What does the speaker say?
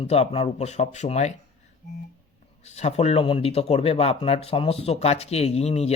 আপনার উপর সব সময় সাফল্যমণ্ডিত করবে বা আপনার সমস্ত কাজকে এগিয়ে নিয়ে।